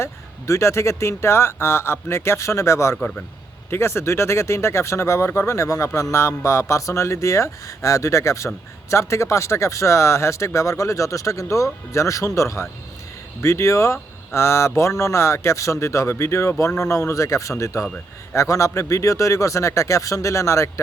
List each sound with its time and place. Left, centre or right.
0.0 s speech: left